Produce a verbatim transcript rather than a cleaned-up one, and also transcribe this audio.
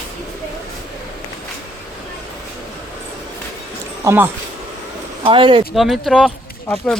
આમાં આ રે. તો મિત્રો, આપણે.